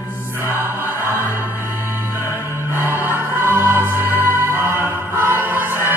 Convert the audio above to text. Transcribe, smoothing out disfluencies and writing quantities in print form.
Siamo.